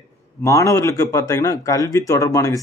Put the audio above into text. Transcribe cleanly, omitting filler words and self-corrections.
மாணவர்களுக்கு பார்த்தீங்கன்னா கல்வி தொடர்பான